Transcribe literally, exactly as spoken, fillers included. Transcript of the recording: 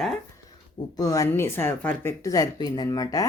ఉప్పు అన్నీ పర్ఫెక్ట్ సరిపోయిందనమాట.